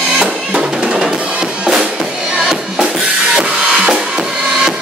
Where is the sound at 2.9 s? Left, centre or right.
Right.